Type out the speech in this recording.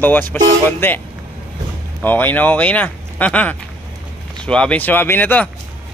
Bawas pa sa konti. Okay na okay na. Suwabe-suwabe na to.